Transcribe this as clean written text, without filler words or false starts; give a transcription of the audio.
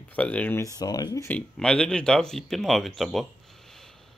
Fazer as missões, enfim. Mas eles dão VIP 9, tá bom?